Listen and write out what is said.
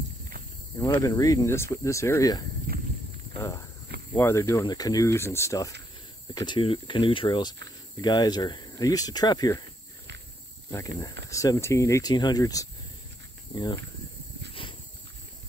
And what I've been reading, this area, while they're doing the canoes and stuff, the canoe trails, the guys they used to trap here back in the 1700s, 1800s, you know.